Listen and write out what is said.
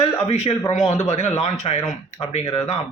Official promo வந்து பார்த்தீங்கன்னா launch ஆயிரும் அப்படிங்கிறது தான்.